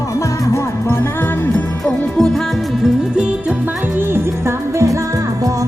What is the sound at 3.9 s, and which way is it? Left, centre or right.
Music, centre.